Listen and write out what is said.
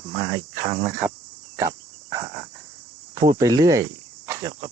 มาอีกครั้งนะครับกับ พูดไปเรื่อยเกี่ยวกับ